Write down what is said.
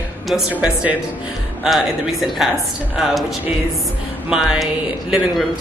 Most requested in the recent past, which is my living room.